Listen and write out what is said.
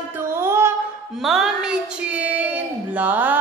To Mommy Chin Vlog.